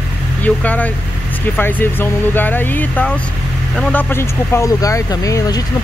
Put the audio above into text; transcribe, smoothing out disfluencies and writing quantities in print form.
E o cara que faz revisão no lugar aí e tal. Não dá pra gente culpar o lugar também. A gente não